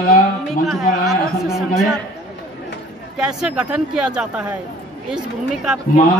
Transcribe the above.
मंच पर आए, आसन ग्रहण करें। कैसे गठन किया जाता है, इस भूमिका।